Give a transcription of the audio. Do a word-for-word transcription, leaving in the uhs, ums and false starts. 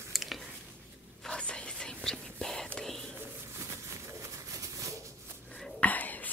Vocês sempre me pedem A S.